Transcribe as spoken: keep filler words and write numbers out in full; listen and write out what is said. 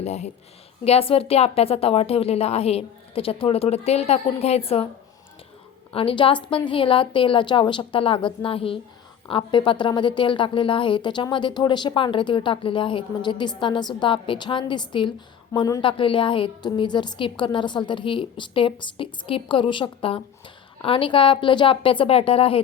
आहेत. गॅसवरती आप्याचा तवा ठेवलेला आहे, त्याच्यात थोडं थोडं तेल टाकून घ्यायचं आणि जास्त पण ह्याला तेलाची आवश्यकता लागत नाही. आप्पे पात्रामध्ये तेल टाकलेलं आहे, त्याच्यामध्ये थोडेसे पांढरे तीळ टाकलेले आहेत, म्हणजे दिसतानासुद्धा आप्पे छान दिसतील म्हणून टाकलेले आहेत. तुम्ही जर स्किप करणार असाल तर ही स्टेप स्किप करू शकता. आणि काय आपलं जे आप्याचं बॅटर आहे.